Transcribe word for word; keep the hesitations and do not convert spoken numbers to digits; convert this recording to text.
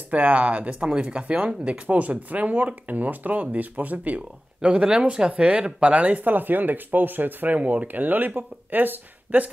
Esta, de esta modificación de Xposed Framework en nuestro dispositivo. Lo que tenemos que hacer para la instalación de Xposed Framework en Lollipop es descargar